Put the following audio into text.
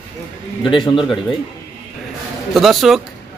দুটোই সুন্দর গাড়ি ভাই। তো দর্শক,